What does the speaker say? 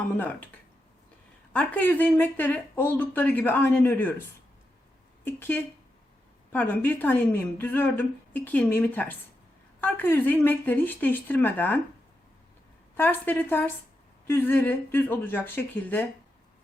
Ördük. Arka yüzey ilmekleri oldukları gibi aynen örüyoruz. 2 pardon, bir tane ilmeğimi düz ördüm, 2 ilmeğimi ters. Arka yüzey ilmekleri hiç değiştirmeden tersleri ters, düzleri düz olacak şekilde.